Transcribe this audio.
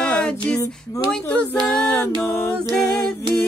Muitos anos de